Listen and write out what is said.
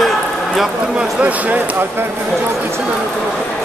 Yaptırmadılar, Alper birinci olduğu için ben otomatik.